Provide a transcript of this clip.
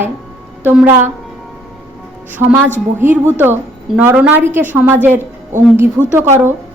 তোমরা সমাজ বহির্ভূত নরনারীকে সমাজের অঙ্গীভূত করো।